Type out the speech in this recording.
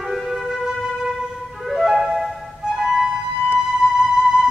(no speech)